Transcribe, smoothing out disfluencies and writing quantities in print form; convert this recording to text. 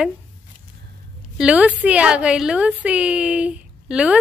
Lucy आ गई, Lucy.